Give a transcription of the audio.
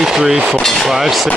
3, 4, 5, 6.